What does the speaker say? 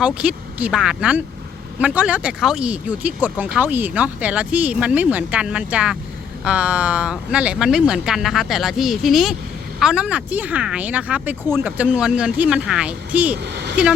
เขาคิดกี่บาทนั้น มันก็แล้วแต่เขาอีกอยู่ที่กฎของเขาอีกเนาะแต่ละที่มันไม่เหมือนกันมันจะ นั่นแหละมันไม่เหมือนกันนะคะ แต่ละที่ทีนี้เอาน้ำหนักที่หายนะคะ ไปคูณกับจำนวนเงินที่มันหายที่น้ำ